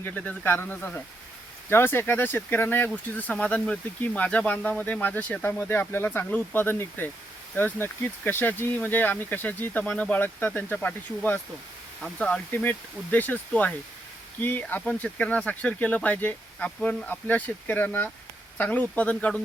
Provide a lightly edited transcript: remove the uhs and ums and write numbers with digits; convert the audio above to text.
घेतलं त्याचं कारणच असं आहे, ज्यावेळेस एखाद्या शेतकऱ्यांना या गोष्टीचं समाधान मिळतं की माझ्या बांधामध्ये, माझ्या शेतामध्ये आपल्याला चांगलं उत्पादन निघतंय, त्यावेळेस नक्कीच कशाची म्हणजे आम्ही कशाची तमा न बाळगता त्यांच्या पाठीशी उभा असतो. आमचा अल्टिमेट उद्देशच तो आहे की आपण शेतकऱ्यांना साक्षर केलं पाहिजे, आपण आपल्या शेतकऱ्यांना चांगलं उत्पादन काढून.